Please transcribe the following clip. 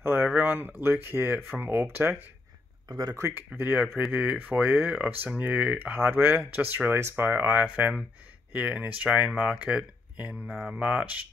Hello everyone, Luke here from Orbtek. I've got a quick video preview for you of some new hardware just released by IFM here in the Australian market in March